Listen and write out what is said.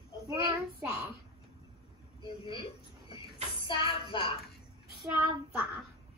Français. Ça va. Ça va.